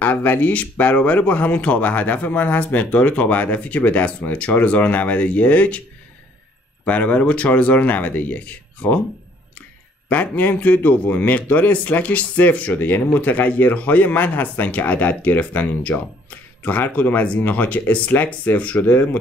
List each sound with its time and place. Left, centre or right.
0.0 s speech: left
6.8 s speech: left
10.0 s speech: left